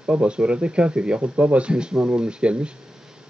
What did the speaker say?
Babası orada kafir yahut babası Müslüman olmuş gelmiş.